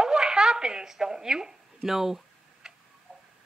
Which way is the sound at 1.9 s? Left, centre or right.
Centre.